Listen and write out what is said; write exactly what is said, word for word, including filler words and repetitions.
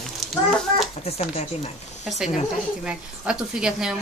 Hát ezt nem teheti meg. Persze, hogy nem teheti meg. Attól függetlenül.